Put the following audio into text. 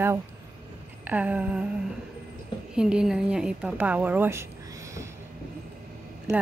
Daw. Hindi na niya ipa-power wash.